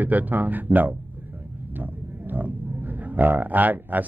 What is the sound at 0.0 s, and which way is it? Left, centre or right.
Speech, right.